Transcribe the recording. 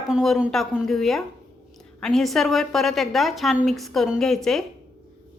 आपण वरून टाकून घेऊया आणि हे सर्व परत एकदा छान मिक्स करून घ्यायचे.